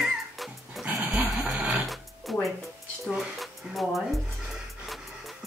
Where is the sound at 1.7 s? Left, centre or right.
Centre.